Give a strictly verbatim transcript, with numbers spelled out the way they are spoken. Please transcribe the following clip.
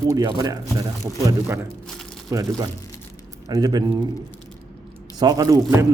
คู่เดียวปะเนี่ยเดี๋ยวนะผมเปิดดูก่อนนะ เปิดดูก่อน อันนี้จะเป็น ซอกระดูกเล่ม